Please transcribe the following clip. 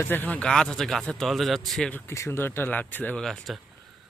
এখানে গাছ আছে, গাছের তলাতে যাচ্ছি, একটু কি সুন্দর একটা লাগছে দেখো গাছটা।